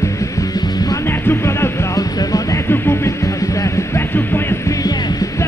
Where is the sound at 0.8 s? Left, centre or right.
Left.